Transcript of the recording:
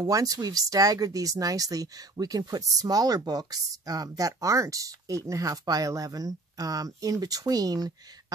Once we've staggered these nicely, we can put smaller books that aren't 8.5 by 11 in between.